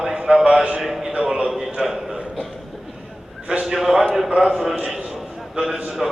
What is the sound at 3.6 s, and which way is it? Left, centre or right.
A man's voice, centre.